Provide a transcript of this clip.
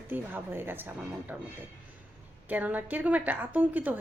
ভাব হয়ে গেছে আমার মনটার মধ্যে, কেননা কীরকম একটা আতঙ্কিত।